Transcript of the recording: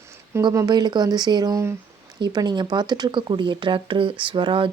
உங்கள் மொபைலுக்கு வந்து சேரும். இப்போ நீங்கள் பார்த்துட்ருக்கக்கூடிய டிராக்டரு ஸ்வராஜ்.